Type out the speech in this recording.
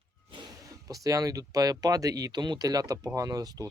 Постійно йдуть перепади, і тому телята погано ростуть.